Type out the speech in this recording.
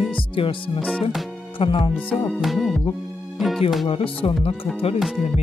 İstiyorsanız kanalımıza abone olup videoları sonuna kadar izlemeyi.